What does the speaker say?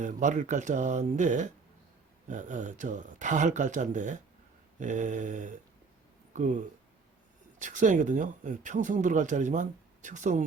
마를 깔자인데, 다할 깔자인데, 그 측성이거든요. 평성 들어갈 자리지만 측성.